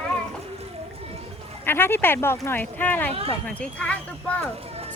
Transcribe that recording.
อ่ะท่าที่ 8 บอกหน่อยท่าอะไรบอกหน่อยสิ ท่าซุปเปอร์